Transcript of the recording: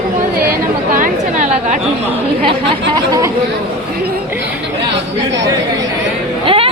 போது நம்ம காஞ்சனால காட்டணும்.